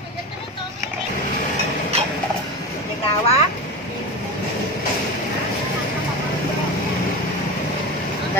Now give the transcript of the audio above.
Chừng nào bác?